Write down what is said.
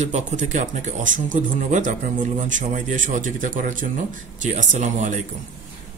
পক্ষ থেকে আপনাকে অসংখ্য ধন্যবাদ আপনার মূল্যবান সময় দিয়ে সহযোগিতা করার জন্য। জি, আসসালামু আলাইকুম।